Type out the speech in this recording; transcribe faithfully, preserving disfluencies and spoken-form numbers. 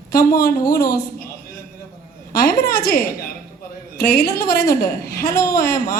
Come on, who knows? I am R J. ട്രെയിലറിൽ പറയുന്നുണ്ട്, "Hello, I am."